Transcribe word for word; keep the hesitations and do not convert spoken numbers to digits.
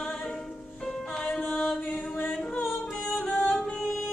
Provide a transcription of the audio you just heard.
I love you and hope you love me.